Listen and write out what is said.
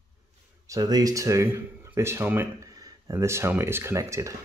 So these two, this helmet and this helmet, is connected.